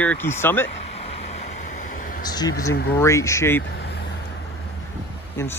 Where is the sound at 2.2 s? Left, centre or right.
Centre.